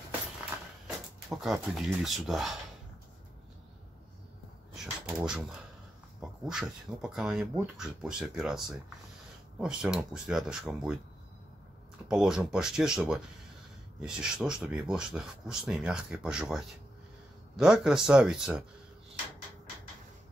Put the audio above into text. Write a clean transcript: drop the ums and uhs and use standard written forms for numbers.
Пока определили сюда. Сейчас положим покушать. Ну, пока она не будет кушать после операции. Но все равно пусть рядышком будет. Положим паштет, чтобы, если что, чтобы ей было что-то вкусное и мягкое пожевать. Да, красавица?